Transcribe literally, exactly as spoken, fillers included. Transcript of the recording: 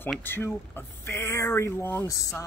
Point two, a very long side.